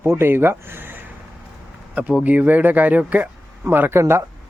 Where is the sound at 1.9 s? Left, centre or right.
Right.